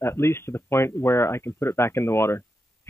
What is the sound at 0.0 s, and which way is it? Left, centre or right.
Speech, left.